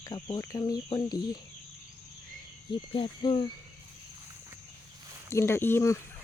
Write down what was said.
ข้าวโพดก็มีผลดี อีกแบบหนึ่ง กินแล้วอิ่ม